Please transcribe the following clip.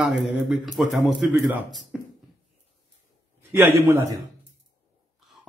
But I must still bring it out. Iya ye mu ladian.